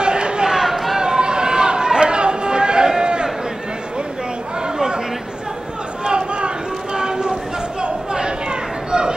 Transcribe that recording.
Let him go. Let him go, Kenny.